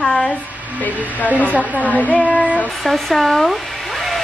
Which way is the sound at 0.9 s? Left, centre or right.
Right.